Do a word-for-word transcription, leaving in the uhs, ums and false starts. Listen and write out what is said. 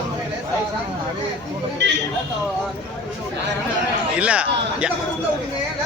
இல்லை.